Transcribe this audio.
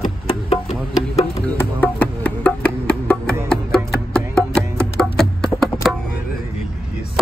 මගේ දුක මම කිව්වා.